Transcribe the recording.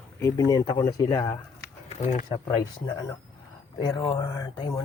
Ibinenta ko na sila. Ito yung sa price na ano. Pero tayo mo.